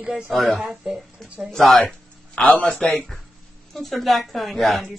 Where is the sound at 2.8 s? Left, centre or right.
Centre.